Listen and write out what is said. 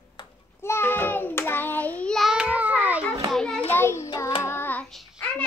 لا لا لا لا لا.